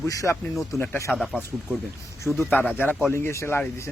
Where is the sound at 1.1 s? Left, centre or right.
Centre.